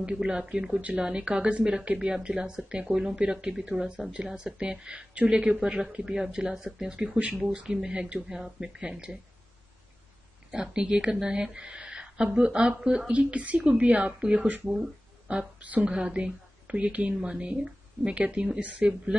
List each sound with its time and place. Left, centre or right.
0.0 s speech: right
4.0 s speech: centre; by 7.3 s right
7.6 s speech: centre
10.5 s speech: right
14.7 s a sound: right
15.6 s speech: right
15.9 s speech: right